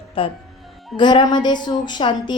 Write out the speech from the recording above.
शकतात. घरामध्ये सुख, शांती.